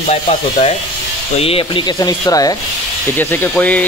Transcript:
Bypass होता है। तो ये एप्लीकेशन इस तरह है कि जैसे कि कोई